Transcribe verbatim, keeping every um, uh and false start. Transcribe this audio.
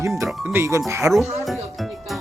힘들어. 근데 이건 바로 바로 옆이니까.